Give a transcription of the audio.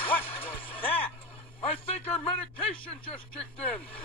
What was that? I think our medication just kicked in.